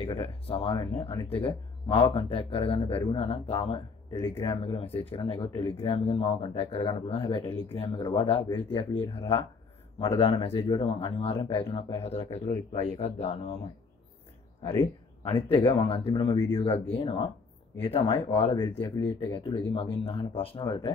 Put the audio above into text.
ඒකට සමා වෙන්න. අනිත් එක මාව කන්ටැක්ට් කරගන්න බැරි වුණා නම් තාම Telegram එකට මැසේජ් කරන්න. ඒකත් Telegram එකෙන් මාව කන්ටැක්ට් කරගන්න පුළුවන්. හැබැයි Telegram එකට වඩා Wealthy Affiliate හරහා මට දාන මැසේජ් වලට මං අනිවාර්යෙන් පැය 3ක් පැය 4ක් ඇතුළත රිප්ලයි එකක් දානවාමයි. හරි. අනිත් එක මං අන්තිමටම වීඩියෝ එකක් ගේනවා. ඒ තමයි ඔයාලා Wealthy Affiliate එක ඇතුළේදී මගෙන් අහන ප්‍රශ්න වලට.